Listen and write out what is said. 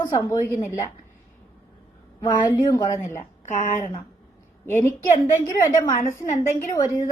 സംഭവിക്കുന്നില്ല, വാല്യൂവും കുറയുന്നില്ല. കാരണം എനിക്ക് എന്തെങ്കിലും എന്റെ മനസ്സിന് എന്തെങ്കിലും ഒരു.